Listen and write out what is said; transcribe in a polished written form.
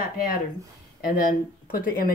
That pattern and then put the image.